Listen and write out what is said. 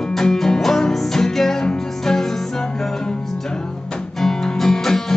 Once again, just as the sun goes down.